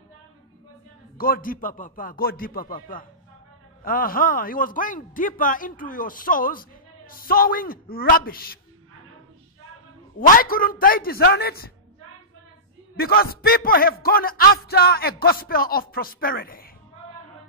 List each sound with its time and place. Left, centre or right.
1.1 s speech: left
10.1 s speech: left
12.9 s speech: left